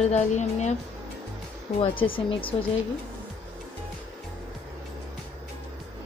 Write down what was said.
डाली हमने, अब वो अच्छे से मिक्स हो जाएगी।